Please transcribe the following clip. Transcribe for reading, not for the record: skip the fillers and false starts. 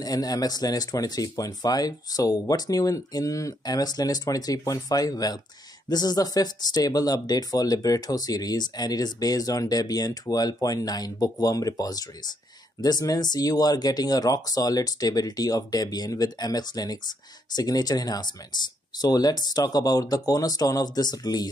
In MX Linux 23.5. So what's new in MX Linux 23.5? Well, this is the fifth stable update for Libretto series and it is based on Debian 12.9 Bookworm repositories. This means you are getting a rock solid stability of Debian with MX Linux signature enhancements. So let's talk about the cornerstone of this release.